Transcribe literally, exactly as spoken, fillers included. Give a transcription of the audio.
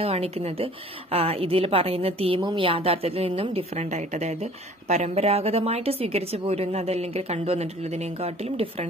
കാണിക്കുന്നത്. ഇതിൽ പറയുന്ന തീമും യാഥാർത്ഥ്യത്തിൽ നിന്നും ഡിഫറെന്റ് ആയിട്ട്, അതായത് പരമ്പരാഗതമായിട്ട് സ്വീകരിച്ചു പോരുന്ന അതല്ലെങ്കിൽ കണ്ടുവന്നിട്ടുള്ളതിനെക്കാട്ടിലും ഡിഫറെന്റ്.